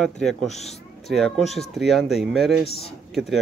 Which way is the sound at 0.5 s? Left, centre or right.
Left.